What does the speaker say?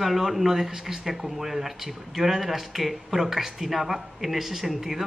No dejes que se te acumule el archivo. Yo era de las que procrastinaba en ese sentido.